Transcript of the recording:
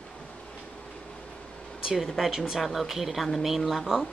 Two of the bedrooms are located on the main level.